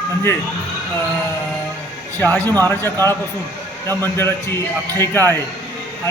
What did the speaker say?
म्हणजे शहाजी महाराजच्या काळापासून या मंदिराची आख्यायिका आहे.